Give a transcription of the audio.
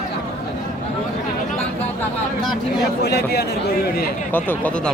কত কত দাম?